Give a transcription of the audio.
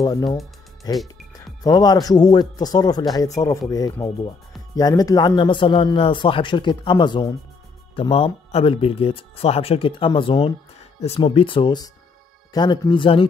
انه هيك. فما بعرف شو هو التصرف اللي حيتصرفوا بهيك موضوع. يعني مثل عندنا مثلا صاحب شركة امازون، تمام، قبل بيل جيتس، صاحب شركة امازون اسمه بيتسوس، كانت ميزانيته.